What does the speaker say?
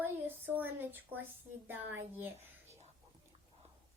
Сонечко сідає.